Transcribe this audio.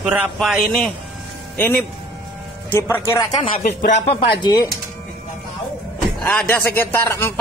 Berapa ini? Ini diperkirakan habis berapa, Pak Haji? Ada sekitar.